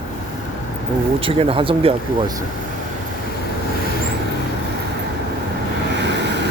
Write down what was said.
우측에는 한성대학교가 있어요.